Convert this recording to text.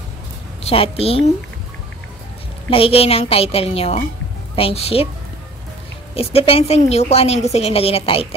Chatting. Lagay kayo ng title nyo. Friendship. It depends on you kung ano yung gusto nyo ilagay na title.